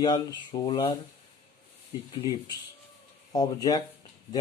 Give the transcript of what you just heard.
Solar eclipse. Object.